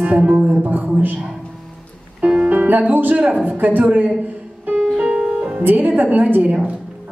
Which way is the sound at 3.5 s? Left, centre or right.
Right.